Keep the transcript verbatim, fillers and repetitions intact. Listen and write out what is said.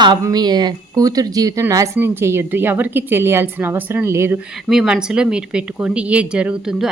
మీ కూతురు జీవితం నాశనం చేయొద్దు. ఎవరికి తెలియాల్సిన అవసరం లేదు. మీ మనసులో మీరు పెట్టుకోండి. ఏది జరుగుతుందో.